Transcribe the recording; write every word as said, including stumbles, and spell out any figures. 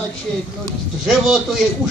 No dřevo to je už.